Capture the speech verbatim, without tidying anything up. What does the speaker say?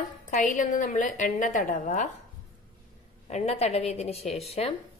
കയ്യിലൊന്ന് നമ്മൾ എണ്ണ തടവുക. എണ്ണ തടവിയതിന് ശേഷം.